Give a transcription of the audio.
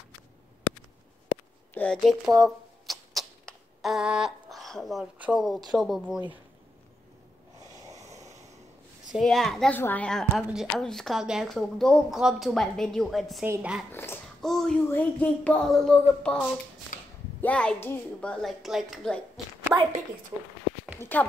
Jake Paul, a lot of trouble boy. So yeah, that's why I'm just calling that. So don't come to my video and say that, oh, you hate Jake Paul and Logan Paul. Yeah, I do, but like my opinion. So you can't.